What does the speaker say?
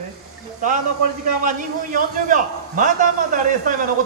さあ残り時間は2分40秒。まだまだレースタイムは残って。